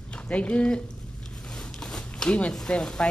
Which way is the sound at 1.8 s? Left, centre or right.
Centre.